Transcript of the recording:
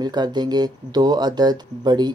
कर देंगे 2 अदद बड़ी।